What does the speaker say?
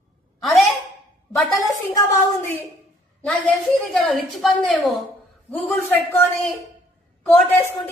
అరే బట్టలేసి ఇంకా బాగుంది. నాకు తెలిసి ఇది జర రిచ్ పందేమో, గూగుల్స్ పెట్టుకొని కోట్ వేసుకుంటే.